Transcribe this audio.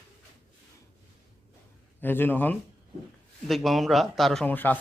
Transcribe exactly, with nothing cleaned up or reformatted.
এই জন্য এখন দেখবো আমরা তারও সমস্যা আছে।